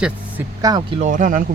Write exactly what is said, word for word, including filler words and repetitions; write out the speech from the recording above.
เจ็ดสิบเก้า กิโลเท่านั้นคุณ